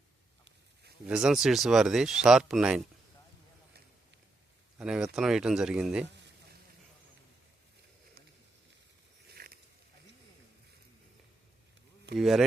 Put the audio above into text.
Vision seeds వారిది sharp 9 అనే విత్తనం వేయటం జరిగింది. ఈ వెరైటీ.